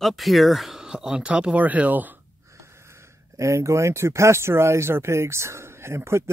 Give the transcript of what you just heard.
Up here on top of our hill and going to pasteurize our pigs and put